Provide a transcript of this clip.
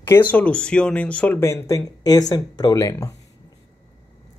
Que solucionen, solventen ese problema.